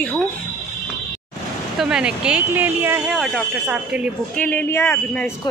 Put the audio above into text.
हूँ। तो मैंने केक ले लिया है और डॉक्टर साहब के लिए बुके ले लिया है। अभी मैं इसको